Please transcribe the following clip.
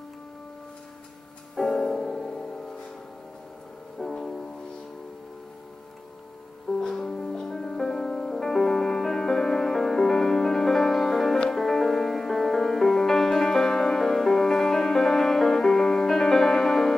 (no speech)